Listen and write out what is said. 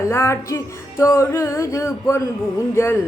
ஆட்சி தொழுது பொன் ஊஞ்சல்.